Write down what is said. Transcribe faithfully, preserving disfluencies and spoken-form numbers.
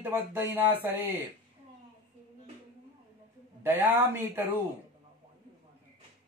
వద్దైనా సరే డయామీటరు.